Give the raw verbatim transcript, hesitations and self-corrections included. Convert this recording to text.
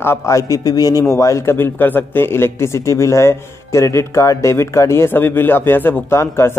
आप I P P B यानी mobile का बिल कर सकते हैं, इलेक्ट्रिसिटी बिल है, credit card, debit card, ये सभी बिल आप यहाँ से भुगतान कर सकते हैं।